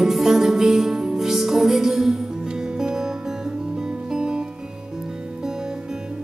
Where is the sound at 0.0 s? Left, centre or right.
Centre.